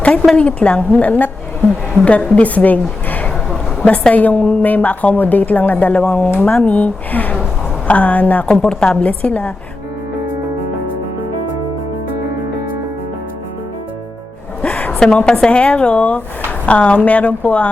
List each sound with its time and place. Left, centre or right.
0.3 s a woman's voice: centre
14.6 s a sound: left
14.9 s a woman's voice: centre